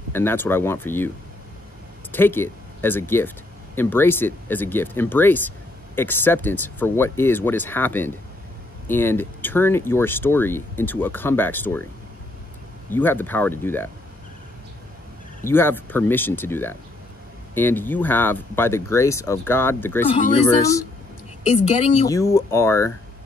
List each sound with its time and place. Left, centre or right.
0.1 s speech: centre
2.1 s speech: centre
12.9 s speech: centre
15.4 s speech: centre
20.1 s speech: centre